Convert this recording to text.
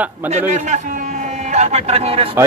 Mandaluyong. Meron na si Albert Ramirez.